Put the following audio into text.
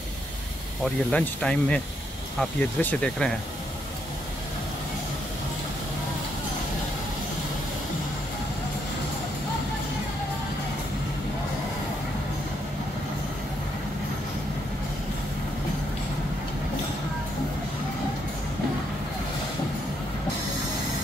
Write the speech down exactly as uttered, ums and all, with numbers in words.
और ये lunch time में आप ये दृश्य देख रहे हैं।